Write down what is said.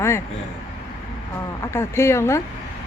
네. 아까 대형은?